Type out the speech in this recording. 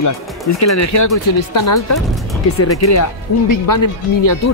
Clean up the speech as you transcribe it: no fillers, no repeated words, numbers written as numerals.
Y es que la energía de la colisión es tan alta que se recrea un Big Bang en miniatura.